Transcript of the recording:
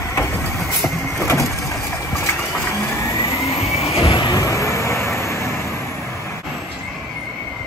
(no speech)